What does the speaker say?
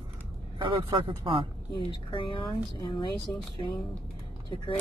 That looks like it's fun. Use crayons and lacing string to create.